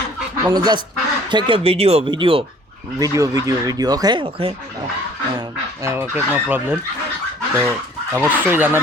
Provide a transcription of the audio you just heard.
এবং just take a video, video, video, video, video. Okay, okay, okay, no problem. তো অবশ্যই জানাবেন।